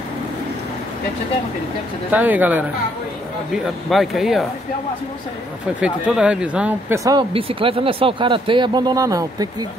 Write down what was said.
Tá aí, galera. A bike aí, ó. Foi feita toda a revisão. Pessoal, bicicleta não é só o cara ter e abandonar, não. Tem que